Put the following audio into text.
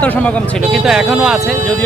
সমাগম ছিল, কিন্তু এখনও আছে, যদিও।